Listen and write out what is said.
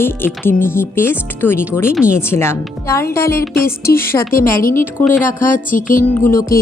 একটি মিহি পেস্ট তৈরি করে নিয়েছিলাম। চাল ডালের পেস্টটির সাথে ম্যারিনেট করে রাখা চিকেনগুলোকে।